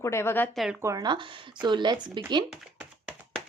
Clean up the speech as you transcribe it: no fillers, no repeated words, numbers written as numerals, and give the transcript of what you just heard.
ಕೂಡ ಇವಾಗ ತಿಳ್ಕೊಳ್ಳೋಣ. So let's begin.